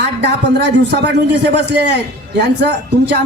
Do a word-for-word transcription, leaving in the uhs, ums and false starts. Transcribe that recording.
आठ दहा पंधरा दिवसापासून दिसे बसलेले आहेत. यांचं तुमच्या.